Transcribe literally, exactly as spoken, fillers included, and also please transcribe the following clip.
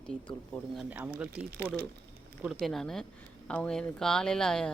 Tea தூள் போடுங்க. அவங்க டீ போடு கொடுப்பேன் நான். அவங்க எனக்கு காலையில்.